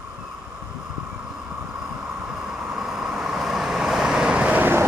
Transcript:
(no speech)